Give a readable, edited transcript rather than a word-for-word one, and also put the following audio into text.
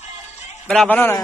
Brava, nonna.